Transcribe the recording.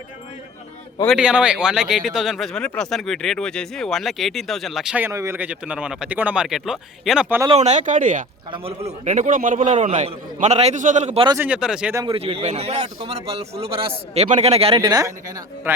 1.80, 1,80,000 price. మరి ప్రస్తుతానికి వీటి రేటు వచ్చేసి 1,18,000, 1,80,000గా చెప్తున్నారు మన పత్తికొండ మార్కెట్లో. ఏనా పళ్ళలో ఉన్నాయా కాడి? రెండు కూడా మలుపులలో ఉన్నాయి. మన రైతు సోదరులకు భరోసా ఏం చెప్తారా సేద్యం గురించి వీటిపైన? ఫుల్ బరాస్. ఏ పనికైనా గ్యారంటీనా?